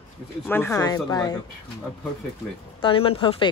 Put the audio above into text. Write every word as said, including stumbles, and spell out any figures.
มัน It's, it's goes so หาย ไป sudden, like a, uh, perfectly. ตอนนี้มัน perfect.